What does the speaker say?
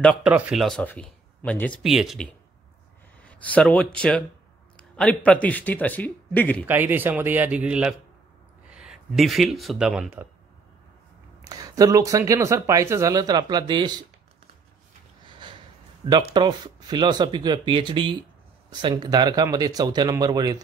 Doctor of philosophy म्हणजेच PhD, सर्वोच्च आणि प्रतिष्ठित अशी डिग्री. काही देशामध्ये या डिग्रीला डीफिलसुद्धा म्हणतात. जर लोकसंख्येनुसार पाहायचं झालं तर आपला देश doctor of philosophy किंवा PhD धारकामध्ये चौथ्या नंबरवर येतो.